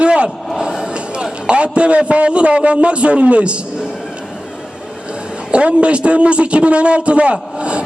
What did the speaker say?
Var. Ahde vefalı davranmak zorundayız. 15 Temmuz 2016'da.